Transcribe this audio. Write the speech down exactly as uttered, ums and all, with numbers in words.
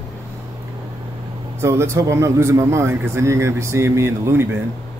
So let's hope I'm not losing my mind, because then you're gonna be seeing me in the loony bin.